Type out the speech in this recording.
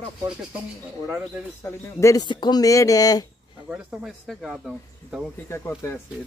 Para fora, que estão, o horário deles se alimentar. Deles se comer, né? Agora estão mais sossegados. Então o que que acontece?